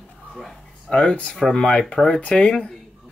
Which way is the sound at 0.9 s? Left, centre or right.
Left.